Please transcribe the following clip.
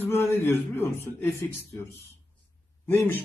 Buna ne diyoruz biliyor musun? Fx diyoruz. Neymiş?